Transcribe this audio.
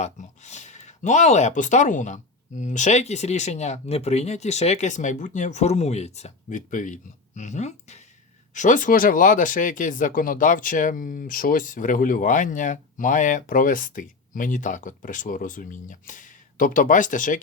Ну, але пуста руна. Ще якісь рішення не прийняті, ще якесь майбутнє формується, відповідно. Угу. Щось схоже, влада ще якесь законодавче щось врегулювання має провести. Мені так от прийшло розуміння. Тобто, бачите, ще